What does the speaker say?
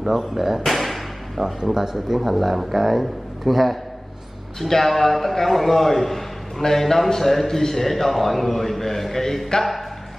Đốt để rồi chúng ta sẽ tiến hành làm cái thứ hai. Xin chào tất cả mọi người. Hôm nay Nấm sẽ chia sẻ cho mọi người về cái cách.